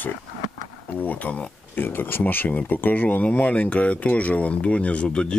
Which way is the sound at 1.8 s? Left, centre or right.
Left.